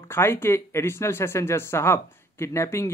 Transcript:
कोटखाई के additional session जज साहब किडनैपिंग।